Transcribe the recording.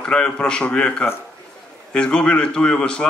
Kraju prošlog vijeka izgubili tu Jugoslaviju.